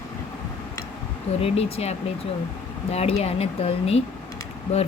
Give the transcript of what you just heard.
તો રેડી છે આપણી જો દાળિયા અને તલની.